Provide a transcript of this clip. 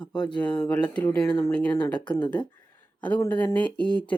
അപ്പോൾ വെള്ളത്തിലൂടെയാണ് നമ്മളിങ്ങനെ നടക്കുന്നത്. അതുകൊണ്ട് തന്നെ ഈ.